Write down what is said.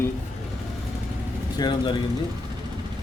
చేయడం జరిగింది.